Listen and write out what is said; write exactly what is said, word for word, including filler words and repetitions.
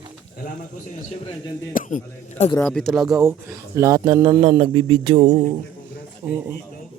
Salamat po sa inyo. Siyempre, andyan din. Ah, grabe talaga oh. Lahat na na, na nagbibideo oh. Oo.